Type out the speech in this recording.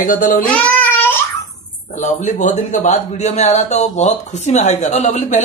तो लवली, तो लवली बहुत दिन के बाद वीडियो में आ रहा था, वो बहुत खुशी में हाई कर रहा। लवली पहले।